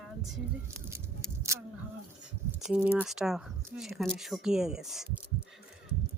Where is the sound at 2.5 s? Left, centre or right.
Centre.